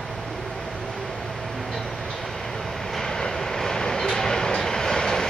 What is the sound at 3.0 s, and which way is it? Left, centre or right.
Vehicle, centre.